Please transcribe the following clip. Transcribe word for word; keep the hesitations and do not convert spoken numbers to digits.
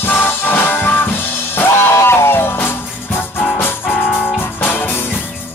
(no speech)